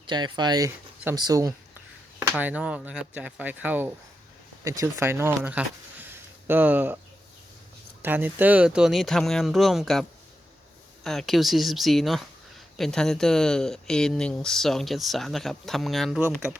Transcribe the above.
จ่ายไฟซัมซุง ภายนอกนะครับ จ่ายไฟเข้า เป็นชุดไฟนอกนะครับ ก็ ทรานซิสเตอร์ตัวนี้ทำงานร่วมกับQC14 เนาะเป็นทรานซิสเตอร์ A1273 นะครับทำงานร่วมกับ